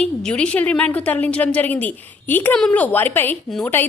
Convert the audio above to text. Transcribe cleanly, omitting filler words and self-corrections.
Judicial రిమాండ్కు తరలించడం జరిగింది. ఈ క్రమంలో వారిపై 105.